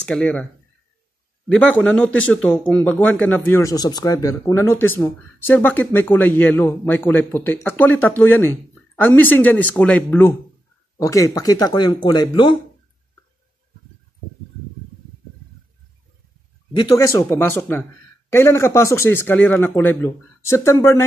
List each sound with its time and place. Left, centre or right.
0.0 s speech: centre
1.5 s speech: centre
16.7 s speech: centre